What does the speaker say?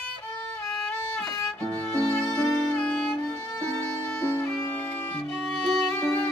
(no speech)